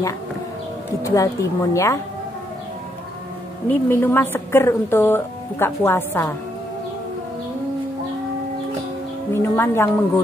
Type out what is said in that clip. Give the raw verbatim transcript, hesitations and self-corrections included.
Dijual timun ya. Ini minuman seger untuk buka puasa. Minuman yang menggoda.